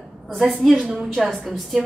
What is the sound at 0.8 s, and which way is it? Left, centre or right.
Speech, centre.